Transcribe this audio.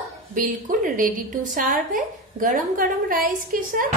बिल्कुल ready to serve है गरम गरम राइस के साथ।